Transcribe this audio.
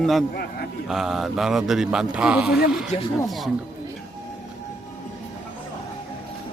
난 나라들이 많다. 이런 뜻인가.